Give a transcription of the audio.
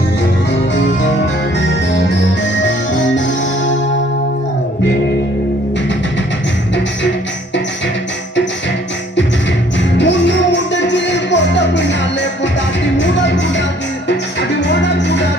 மூணு முடிச்சு போட்ட பின்னாலே பொண்டாட்டி மூடக்கூடாது, அது ஓடக்கூடாது.